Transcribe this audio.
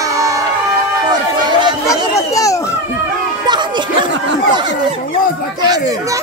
Por fuera. Con otra quiere.